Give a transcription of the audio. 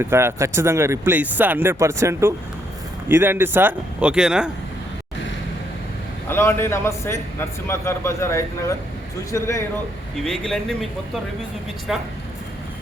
ఖచ్చితంగా రిప్లై ఇస్తా 100%. ఇదండి సార్, ఓకేనా? హలో అండి, నమస్తే. నరసింహ కార్ బజార్, హయత్ నగర్. చూసారుగా ఈరోజు ఈ వెహికల్ అన్నీ మీకు మొత్తం రివ్యూ చూపించిన.